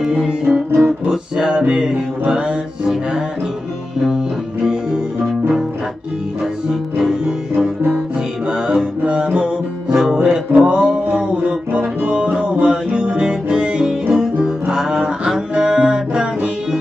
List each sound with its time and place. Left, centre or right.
0.0 s music: centre
4.6 s music: centre
6.4 s music: centre
10.5 s music: right